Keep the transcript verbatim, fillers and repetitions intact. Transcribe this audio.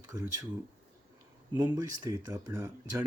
કરું છું મુંબઈ સ્થિત આપણા જાણી.